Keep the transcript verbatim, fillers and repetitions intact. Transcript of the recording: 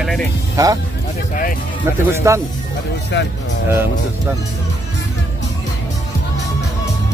อะไรนี่ ฮะ มาจากไหน มาจากฮุสตัน มาจากฮุสตัน เออมาจากฮุสตัน.